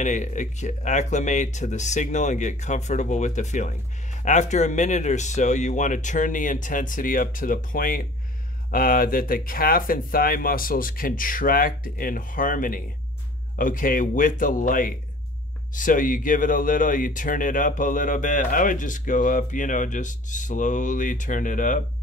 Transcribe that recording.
To acclimate to the signal and get comfortable with the feeling. After a minute or so, you want to turn the intensity up to the point that the calf and thigh muscles contract in harmony, okay, with the light. So you give it a little, you turn it up a little bit. I would just go up, you know, just slowly turn it up.